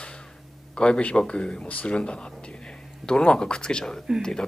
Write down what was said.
外部被曝もするんだなっていうね。泥なんかくっつけちゃうっていうだ。